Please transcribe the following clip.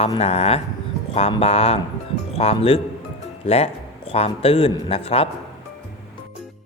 ความหนา ความบาง ความลึก และความตื้นนะครับ